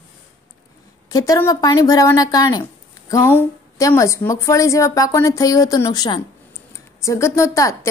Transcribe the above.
ખેતરોમાં પાણી ભરાવાના કારણે ઘઉં તેમજ મગફળી જેવા પાકોને થયું હતું નુકસાન. જગતનો તાત.